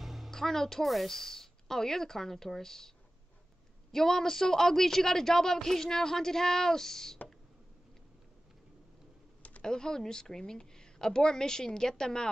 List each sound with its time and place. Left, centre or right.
0.0 s music: centre
0.3 s a woman's voice: centre
3.9 s a woman's voice: centre
9.6 s a woman's voice: centre